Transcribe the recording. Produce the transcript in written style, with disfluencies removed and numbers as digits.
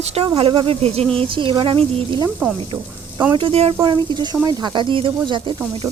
পেঁয়াজটাও ভালোভাবে ভেজে নিয়েছি। এবার আমি দিয়ে দিলাম টমেটো। টমেটো দেওয়ার পর আমি কিছু সময় ঢাকা দিয়ে দেবো যাতে টমেটো।